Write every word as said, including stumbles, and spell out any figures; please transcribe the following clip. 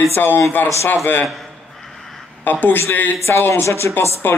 Całą Warszawę, a później całą Rzeczypospolitą.